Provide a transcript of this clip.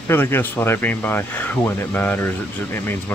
And I guess what I mean by when it matters, it means when